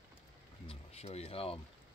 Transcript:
I'll show you how I'm